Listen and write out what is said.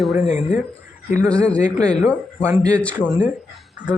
ఇవ్వడం జరిగింది. ఇల్లు వచ్చేసి రేకుల ఇల్లు, 1 BHK ఉంది. టోటల్.